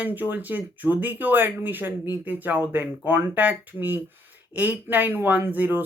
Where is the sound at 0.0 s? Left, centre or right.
Right.